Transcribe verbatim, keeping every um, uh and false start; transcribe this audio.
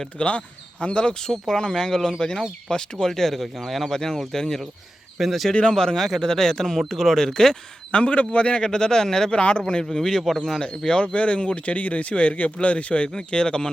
எடுத்துக்கலாம். அந்தளவுக்கு சூப்பரான மேங்கல் வந்து பார்த்திங்கன்னா ஃபஸ்ட் குவாலிட்டியாக இருக்குது, ஓகேங்களா? ஏன்னா பார்த்தீங்கன்னா உங்களுக்கு தெரிஞ்சிருக்கும். இப்போ இந்த செடிலாம் பாருங்கள், கிட்டத்தட்ட எத்தனை மொட்டுகளோடு இருக்குது. நம்மக்கிட்ட இப்போ பார்த்தீங்கன்னா கிட்டத்தட்ட நிறைய பேர் ஆர்டர் பண்ணியிருப்பீங்க வீடியோ போட்டோம்னால. இப்போ எவ்வளோ பேர் உங்கள் செடிக்கு ரிசீவ் ஆயிருக்கு, எப்படிலாம் ரிசீவ் ஆயிருக்குன்னு கீழே கமெண்ட்.